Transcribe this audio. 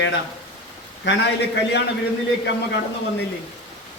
തേടാം. കാനായിലെ കല്യാണ വിരുന്നിലേക്ക് അമ്മ കടന്നു വന്നില്ലേ?